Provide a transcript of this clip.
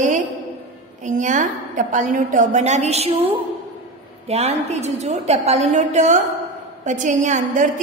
અહીંયા ટપાલીનો ટ બનાવીશું. ધ્યાનથી જોજો, ટપાલીનો ટ. પછી અહીંયા અંદરથી.